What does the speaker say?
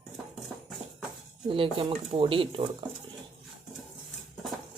ഇതിലേക്ക് നമുക്ക് പൊടി ഇട്ട് കൊടുക്കാം.